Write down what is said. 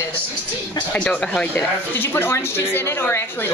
I don't know how I did it. Did you put orange juice in it or actually